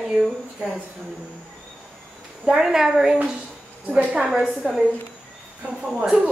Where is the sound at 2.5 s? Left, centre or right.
Centre.